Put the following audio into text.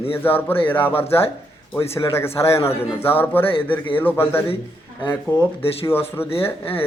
নিয়ে যাওয়ার পরে এরা আবার যায় ওই ছেলেটাকে ছাড়াই আনার জন্য। যাওয়ার পরে এদেরকে এলোপাতাড়ি কোপ, দেশীয় অস্ত্র দিয়ে।